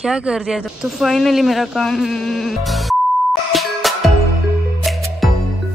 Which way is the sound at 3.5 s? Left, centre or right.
Centre.